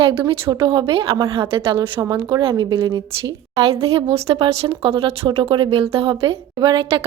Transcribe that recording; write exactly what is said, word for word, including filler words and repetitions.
একদমই ছোট হবে, আমার হাতে তালু সমান করে আমি বেলে নিচ্ছি। সাইজ দেখে বুঝতে পারছেন কতটা ছোট করে বেলতে হবে। এবার একটা।